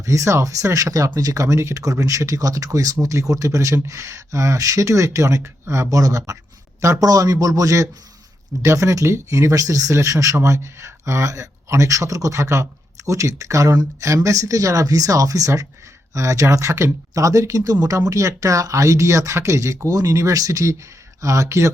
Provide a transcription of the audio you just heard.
Visa অফিসারের সাথে আপনি যে কমিউনিকেট করবেন সেটি কতটুকু স্মুথলি করতে পেরেছেন, সেটিও একটি অনেক বড় ব্যাপার। তারপরেও আমি বলবো যে ডেফিনেটলি ইউনিভার্সিটি সিলেকশনের সময় অনেক সতর্ক থাকা উচিত, কারণ এমবাসিতে যারা ভিসা অফিসার যারা থাকেন তাদের কিন্তু মোটামুটি একটা আইডিয়া থাকে যে কোন ইউনিভার্সিটি কীরকম।